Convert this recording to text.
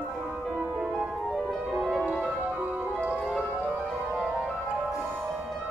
(no speech)